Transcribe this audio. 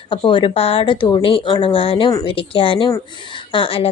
അപ്പോൾ ഒരുപാട് തുണി ഉണങ്ങാനും വിരിക്കാനും.